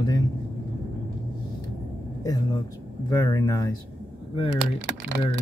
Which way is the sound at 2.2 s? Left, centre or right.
Centre.